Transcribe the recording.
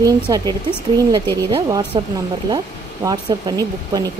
Screenshot எடுத்து ஸ்க்ரீனில் தெரிகிற வாட்ஸ்அப் நம்பரில் வாட்ஸ்அப் பண்ணி புக் பண்ணிக்கோ.